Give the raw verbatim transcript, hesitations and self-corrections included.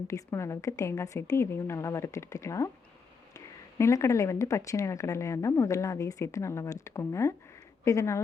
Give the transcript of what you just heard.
Teaspoon அளவுக்கு தேங்காய் சேர்த்து இதையும் நல்லா வறுத்து எடுத்துக்கலாம். நிலக்கடலை வந்து பச்சை நிலக்கடலையாக இருந்தால் முதல்ல அதையும் சேர்த்து நல்லா வறுத்துக்கோங்க. இப்போ இதை நல்லா